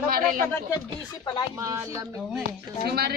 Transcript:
Mari lang po. Busy, palagi busy. Si Mari.